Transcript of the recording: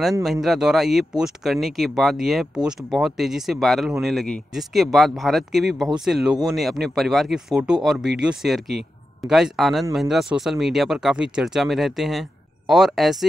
आनंद महिंद्रा द्वारा ये पोस्ट करने के बाद यह पोस्ट बहुत तेज़ी से वायरल होने लगी, जिसके बाद भारत के भी बहुत से लोगों ने अपने परिवार की फ़ोटो और वीडियो शेयर की। Guys, Anand Mahindra social media पर काफ़ी चर्चा में रहते हैं और ऐसे।